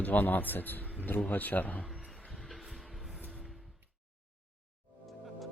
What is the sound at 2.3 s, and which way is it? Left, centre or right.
Vehicle, centre.